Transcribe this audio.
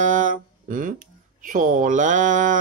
Sola.